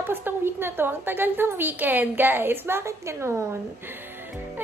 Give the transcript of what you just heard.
Tapos tong week na to, ang tagal ng weekend, guys. Bakit ganun?